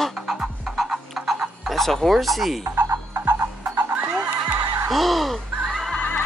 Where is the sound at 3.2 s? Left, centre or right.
Right.